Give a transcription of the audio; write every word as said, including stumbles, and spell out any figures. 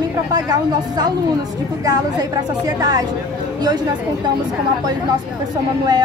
Propagar os nossos alunos, divulgá-los aí para a sociedade. E hoje nós contamos com o apoio do nosso professor Manuel.